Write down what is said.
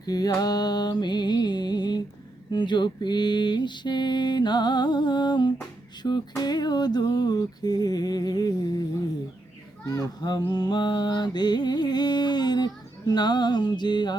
আমি জপি সে নাম সুখে ও দুঃখে, মুহাম্মাদের নাম যে।